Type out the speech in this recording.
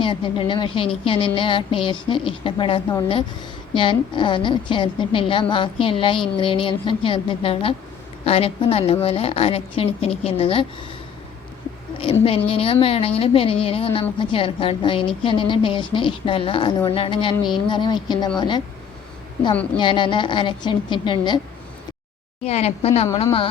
ചേർത്തിട്ടുണ്ട്. പക്ഷേ എനിക്കതിന്റെ ആ ടേസ്റ്റ് ഇഷ്ടപ്പെടാത്തതുകൊണ്ട് ഞാൻ അത് ചേർത്തിട്ടില്ല. ബാക്കി എല്ലാ ഇൻഗ്രീഡിയൻസും ചേർത്തിട്ടാണ് അരപ്പ് നല്ലപോലെ അരച്ചെടുത്തിരിക്കുന്നത്. പെരുംജീരകം വേണമെങ്കിൽ പെരുംജീരകം നമുക്ക് ചേർക്കാം കേട്ടോ. എനിക്കതിന്റെ ടേസ്റ്റ് ഇഷ്ടമല്ല. അതുകൊണ്ടാണ് ഞാൻ മീൻ കറി വയ്ക്കുന്ന പോലെ ഞാനത് അരച്ചെടുത്തിട്ടുണ്ട്. ഈ അരപ്പ് നമ്മൾ